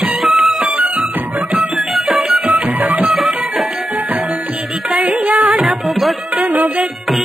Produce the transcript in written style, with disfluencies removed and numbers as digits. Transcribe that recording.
సిరి కళ్యాణపు బొట్టును పెట్టి.